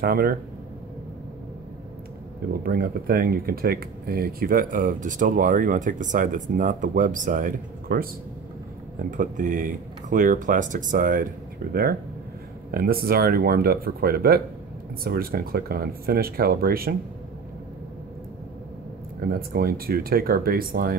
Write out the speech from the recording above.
Refractometer. It will bring up a thing. You can take a cuvette of distilled water. You want to take the side that's not the web side, of course, and put the clear plastic side through there. And this is already warmed up for quite a bit. And so we're just going to click on Finish Calibration. And that's going to take our baseline.